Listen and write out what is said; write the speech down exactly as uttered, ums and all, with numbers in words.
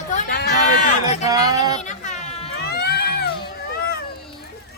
หน้าเวทีเลยครับ นะคะ